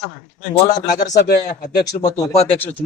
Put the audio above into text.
ಕೋಲಾರ ನಗರಸಭೆ ಅಧ್ಯಕ್ಷರು ಮತ್ತು ಉಪಾಧ್ಯಕ್ಷರು.